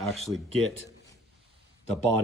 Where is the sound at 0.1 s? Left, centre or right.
Centre.